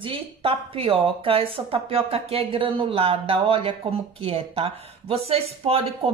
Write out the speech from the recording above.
De tapioca, essa tapioca aqui é granulada, olha como que é, tá? Vocês podem